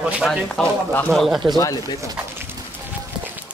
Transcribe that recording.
Mayli, xo'p, rahmat. Mayli, akajon. Mayli, beton.